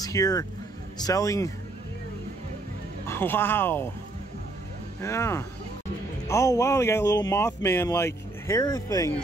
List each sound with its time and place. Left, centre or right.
0.0 s speech: centre
3.1 s speech: centre
5.0 s speech: centre